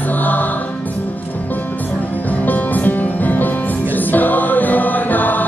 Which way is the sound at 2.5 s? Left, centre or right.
Left.